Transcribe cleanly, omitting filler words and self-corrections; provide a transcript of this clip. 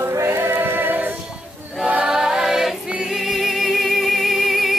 Wretch like me.